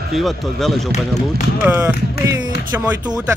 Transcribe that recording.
Očekivati od Veleža u Banja Luci? Mi ćemo i tu.